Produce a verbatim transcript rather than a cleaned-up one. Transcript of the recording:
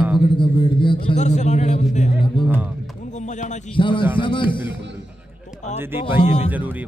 पकड़ कर बैठ गया, अच्छा घर से लाने वाले बंदे हैं। हाँ। उनको मजा आना चाहिए। शाबाश शाबाश। बिल्कुल बिल्कुल। तो जयदीप भाई, ये भी जरूरी है।